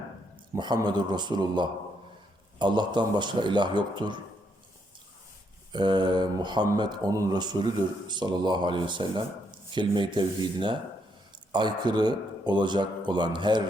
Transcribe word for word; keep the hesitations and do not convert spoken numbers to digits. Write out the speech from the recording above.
Muhammedur Resulullah. Allah'tan başka ilah yoktur. Ee, Muhammed onun Resulüdür sallallahu aleyhi ve sellem. Kelime-i tevhidine aykırı olacak olan her